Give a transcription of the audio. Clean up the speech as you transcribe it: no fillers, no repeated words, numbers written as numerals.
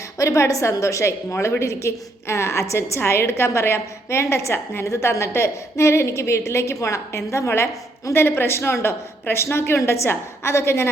ഒരുപാട് സന്തോഷമായി. മോളെ ഇവിടെ ഇരിക്കി, അച്ഛൻ ചായ എടുക്കാൻ പറയാം. വേണ്ട അച്ഛാ, ഞാനിത് തന്നിട്ട് നേരെ എനിക്ക് വീട്ടിലേക്ക് പോകണം. എന്താ മോളെ, എന്തായാലും പ്രശ്നമുണ്ടോ? പ്രശ്നമൊക്കെ ഉണ്ടച്ചാ, അതൊക്കെ ഞാൻ.